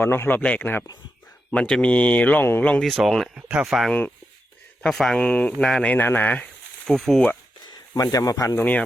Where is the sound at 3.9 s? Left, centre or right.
Centre.